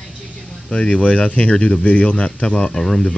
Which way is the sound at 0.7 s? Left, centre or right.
Left.